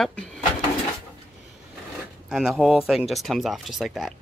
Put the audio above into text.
And the whole thing just comes off just like that.